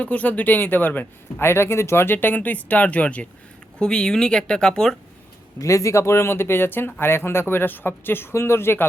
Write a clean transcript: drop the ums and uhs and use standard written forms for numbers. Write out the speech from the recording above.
খুচরা দুটোই নিতে পারবেন। আর এটা কিন্তু জর্জেটটা কিন্তু স্টার জর্জেট, খুবই ইউনিক একটা কাপড়, গ্লেজি কাপড়ের মধ্যে পেয়ে যাচ্ছেন। আর এখন দেখো এটা সবচেয়ে সুন্দর যে কালার।